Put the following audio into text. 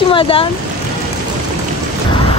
Чемодан.